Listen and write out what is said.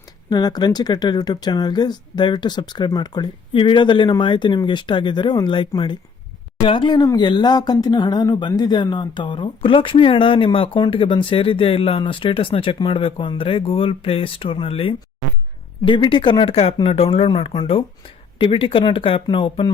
ನನ್ನ ಕ್ರಂಚಿ ಕಟ್ಟಲ್ ಯೂಟ್ಯೂಬ್ ಚಾನಲ್ಗೆ ದಯವಿಟ್ಟು ಸಬ್ಸ್ಕ್ರೈಬ್ ಮಾಡ್ಕೊಳ್ಳಿ. ಈ ವಿಡಿಯೋದಲ್ಲಿನ ಮಾಹಿತಿ ನಿಮಗೆ ಇಷ್ಟ ಆಗಿದ್ದರೆ ಒಂದು ಲೈಕ್ ಮಾಡಿ. ಈಗಾಗಲೇ ನಮ್ಗೆ ಎಲ್ಲ ಕಂತಿನ ಹಣನೂ ಬಂದಿದೆ ಅನ್ನೋ ಅಂಥವ್ರು ಗೃಹಲಕ್ಷ್ಮಿ ಹಣ ನಿಮ್ಮ ಅಕೌಂಟ್ಗೆ ಬಂದು ಸೇರಿದೆಯಾ ಇಲ್ಲ ಅನ್ನೋ ಸ್ಟೇಟಸ್ನ ಚೆಕ್ ಮಾಡಬೇಕು ಅಂದರೆ, ಗೂಗಲ್ ಪ್ಲೇ ಸ್ಟೋರ್ನಲ್ಲಿ DBT Karnataka ಆ್ಯಪ್ನ ಡೌನ್ಲೋಡ್ ಮಾಡಿಕೊಂಡು DBT Karnataka ಆ್ಯಪ್ನ ಓಪನ್.